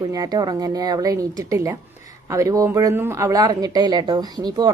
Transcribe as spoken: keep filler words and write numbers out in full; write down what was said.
കുഞ്ഞാറ്റ ഉറങ്ങന്നെ, അവളെ എണീറ്റിട്ടില്ല. അവർ പോകുമ്പോഴൊന്നും അവൾ അറിഞ്ഞിട്ടേ ഇല്ല കേട്ടോ. ഇനിയിപ്പോൾ.